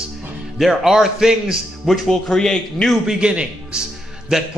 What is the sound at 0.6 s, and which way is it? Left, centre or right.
A man's voice, centre.